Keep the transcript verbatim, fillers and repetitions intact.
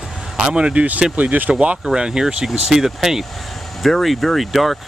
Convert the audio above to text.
I'm gonna do simply just a walk around here so you can see the paint. Very, very dark.